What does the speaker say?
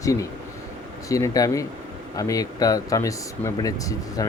চিনিটা আমি একটা চামচ মেপে নিচ্ছি।